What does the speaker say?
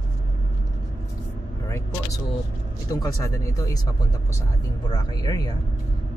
Alright po, so itong kalsada na ito is papunta po sa ating Boracay area.